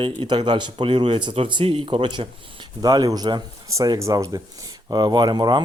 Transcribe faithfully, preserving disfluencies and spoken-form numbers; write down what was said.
І так далі. Полірується торці і, коротше, далі вже все як завжди. Е, Варимо рамку.